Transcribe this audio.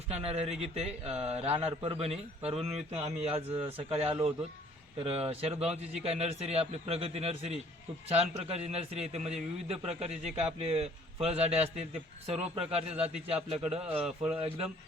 कृष्णा नरहरी गीते, राहणार परभणी. परभणीतून आम्ही आज सकाळी आलो होतो. तर शरद भाऊची जी काय नर्सरी, आपली प्रगती नर्सरी, खूप छान प्रकारची नर्सरी आहे. ते म्हणजे विविध प्रकारचे जे काय आपले फळझाडे असतील, ते सर्व प्रकारच्या जातीचे आपल्याकडं फळ एकदम.